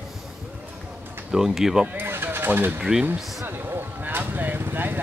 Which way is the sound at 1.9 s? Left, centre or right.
Right.